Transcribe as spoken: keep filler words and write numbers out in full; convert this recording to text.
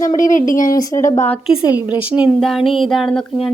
നമ്മുടെ ഈ വെഡ്ഡിങ് ആനിവേഴ്സറിയുടെ ബാക്കി സെലിബ്രേഷൻ എന്താണ് ഏതാണെന്നൊക്കെ ഞാൻ.